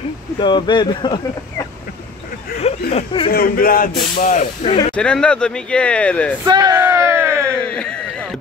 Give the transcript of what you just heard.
Stavo bene. Sei un grande, mare. Se n'è andato Michele. Sì!